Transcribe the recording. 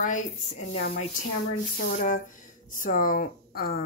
Rights, and now my tamarind soda. So,